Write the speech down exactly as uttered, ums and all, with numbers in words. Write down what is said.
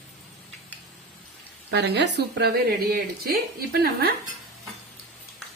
பாருங்க, சூப்பராகவே ரெடி ஆயிடுச்சு. இப்போ நம்ம